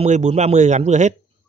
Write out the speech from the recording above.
430 gắn vừa hết.